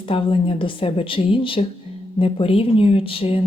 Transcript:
Ставлення до себе чи інших, не порівнюючи.